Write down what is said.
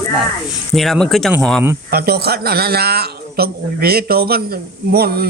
นี่ล่ะมันคือจั่งหอม เอาตัวคัดนั่นนะ ตัวหวีตัวมันม่วน